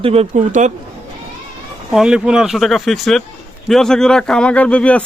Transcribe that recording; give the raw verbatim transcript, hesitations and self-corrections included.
কবুতর, অনলি পনেরোশো টাকা fix rate. Viewers, একজোড়া কামাগার বেবি আছে।